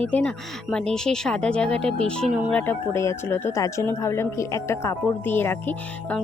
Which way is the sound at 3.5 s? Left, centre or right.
Left.